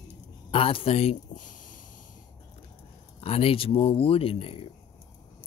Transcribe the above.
I think I need some more wood in there.